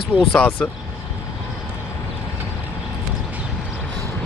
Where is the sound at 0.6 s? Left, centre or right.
Centre.